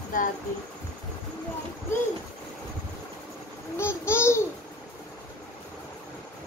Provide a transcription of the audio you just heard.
दादी।